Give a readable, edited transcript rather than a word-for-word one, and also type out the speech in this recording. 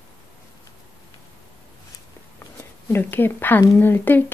이렇게 반을 뜰.